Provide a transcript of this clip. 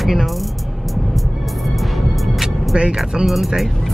You know, babe, got something you want to say?